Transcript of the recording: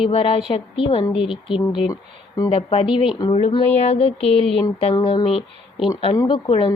பராசக்தி வந்திருக்கின்றேன். இந்த பதிவை முழுமையாக கேள் என் தங்கமே, என் அன்பு குழந்தை.